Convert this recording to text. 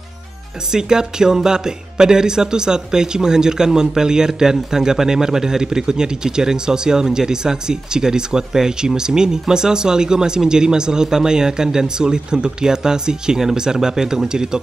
Sikap Kylian Mbappe pada hari Sabtu saat PSG menghancurkan Montpellier dan tanggapan Neymar pada hari berikutnya di jejaring sosial menjadi saksi jika di skuad PSG musim ini, masalah soal ego masih menjadi masalah utama yang akan dan sulit untuk diatasi. Keinginan besar Mbappe untuk menjadi top